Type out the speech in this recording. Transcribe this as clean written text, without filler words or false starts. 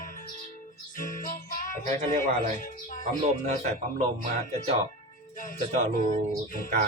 คล้ายๆเขาเรียกว่าอะไร ปั๊มลมนะใส่ปั๊มลมนะจะเจาะรูตรงกลาง